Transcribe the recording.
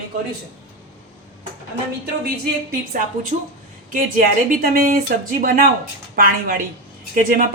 કર્યું છે. અને મિત્રો, બીજી એક ટિપ્સ આપું છું કે જ્યારે બી તમે સબ્જી બનાવો પાણીવાળી કે જેમાં